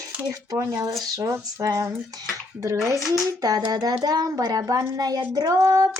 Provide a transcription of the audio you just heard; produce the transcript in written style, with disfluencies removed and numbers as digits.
І поняли, що це. Друзі, та-да-да-дам, барабанная дробь.